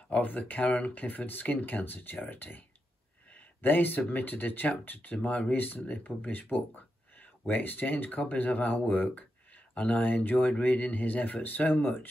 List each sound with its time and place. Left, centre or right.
0.1 s speech: left
3.3 s a sound: left
4.1 s speech: left
5.1 s speech: centre